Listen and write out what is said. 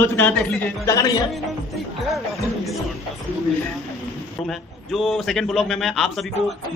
हो चुका है, देख लीजिए, जगह नहीं है। रूम है जो सेकंड ब्लॉग में मैं आप सभी को।